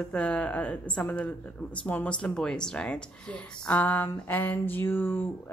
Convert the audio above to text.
Some of the small Muslim boys, right? Yes. And you